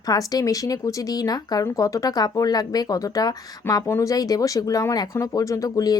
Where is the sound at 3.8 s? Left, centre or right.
Left.